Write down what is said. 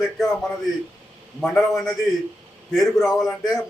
లెక్క మనది మండలం అన్నది పేరుకు రావాలంటే.